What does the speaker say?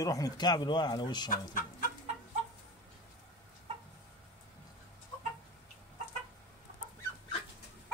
يروح متكعبل واقع على وشه على طول.